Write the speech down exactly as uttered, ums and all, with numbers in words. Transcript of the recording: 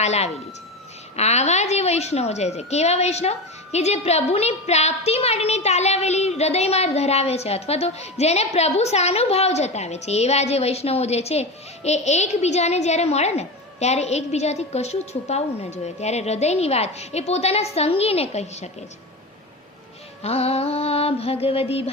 તાલાવેલી છે. આવા જે વૈષ્ણવ જે છે, કેવા વૈષ્ણવ? કે જે પ્રભુની પ્રાપ્તિ માટેની તાલાવેલી હૃદયમાં ધરાવે છે અથવા તો જેને પ્રભુ સાનુભાવ જતાવે છે, એવા જે વૈષ્ણવો જે છે એ એકબીજાને જ્યારે મળે ને ત્યારે એકબીજાથી કશું છુપાવવું ન જોઈએ. ત્યારે હૃદયની વાત એ પોતાના સંગીને કહી શકે છે. હા, ભગવદી.